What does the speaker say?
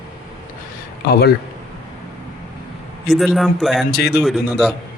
അവൾ ഇതെല്ലാം പ്ലാൻ ചെയ്തു വരുന്നതാ.